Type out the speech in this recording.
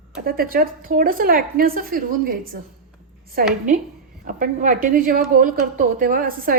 आता त्याच्यात थोडंसं लाटणे असं फिरवून घ्यायचं साईडने. आपण वाटीने जेव्हा गोल करतो तेव्हा असं.